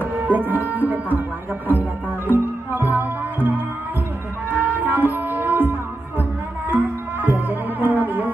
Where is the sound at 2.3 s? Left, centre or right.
Right.